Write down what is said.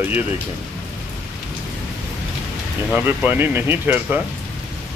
ये देखें, यहाँ पे पानी नहीं ठहरता।